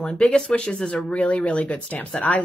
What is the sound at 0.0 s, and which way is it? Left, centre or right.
Speech, centre.